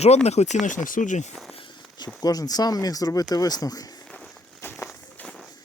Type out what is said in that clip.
Жодних оціночних суджень, щоб кожен сам міг зробити висновки.